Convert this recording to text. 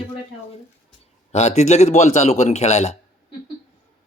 कुठे ठेवा बरं? हा, तीच लगेच बॉल चालू करून खेळायला.